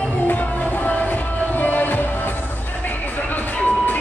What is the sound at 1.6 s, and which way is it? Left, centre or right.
Music, left.